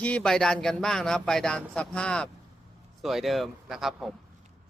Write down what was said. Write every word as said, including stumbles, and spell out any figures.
ที่ใบดันกันบ้างนะครับ ใบดันสภาพ สวยเดิมนะครับผม